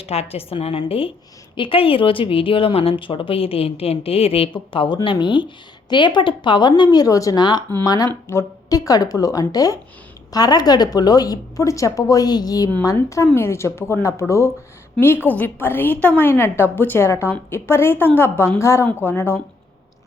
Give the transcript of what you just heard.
Start చేస్తున్నానండి. ఇక ఈరోజు వీడియోలో మనం చూడబోయేది ఏంటి అంటే, రేపు పౌర్ణమి. రేపటి పౌర్ణమి రోజున మనం ఒట్టి కడుపులో అంటే పరగడుపులో ఇప్పుడు చెప్పబోయే ఈ మంత్రం మీరు చెప్పుకున్నప్పుడు మీకు విపరీతమైన డబ్బు చేరటం, విపరీతంగా బంగారం కొనడం.